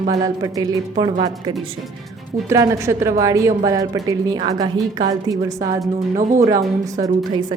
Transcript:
અંબાલાલ પટેલે પણ વાત કરી છે. ઉત્તરા નક્ષત્રવાળી અંબાલાલ પટેલની આગાહી, કાલથી વરસાદનો નવો રાઉન્ડ શરૂ થઈ શકે.